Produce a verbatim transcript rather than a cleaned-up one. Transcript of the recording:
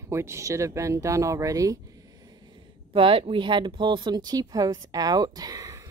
which should have been done already. But we had to pull some T-posts out.